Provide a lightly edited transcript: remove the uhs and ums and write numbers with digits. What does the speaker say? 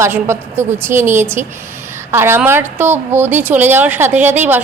বাসনপত্র তো গুছিয়ে নিয়েছি। আর আমার তো বৌদি চলে যাওয়ার সাথে সাথেই।